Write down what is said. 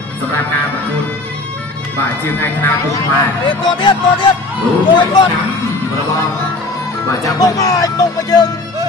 សម្រាប់ការប្រកួតបាទជាថ្ងៃខ្នាតគុនខ្មែរ តទៀតតទៀត លោកឆ្នាំរបស់បាទចាំ បុកមកបុកមកជើង។